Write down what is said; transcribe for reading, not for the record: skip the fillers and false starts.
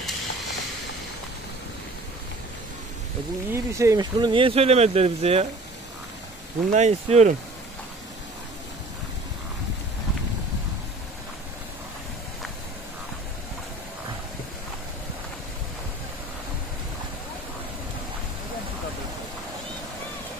Bu iyi bir şeymiş. Bunu niye söylemediler bize ya? Bundan istiyorum.